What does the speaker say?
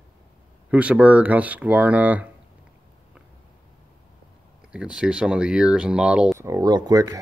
Husaberg, Husqvarna. You can see some of the years and models. So real quick,